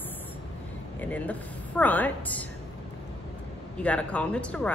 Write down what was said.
And in the front, you gotta comb it to the right.